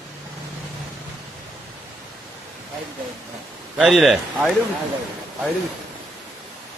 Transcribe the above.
കാര്യല്ലേ? അയില് കിട്ടി.